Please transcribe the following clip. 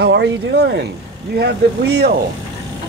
How are you doing? You have the wheel.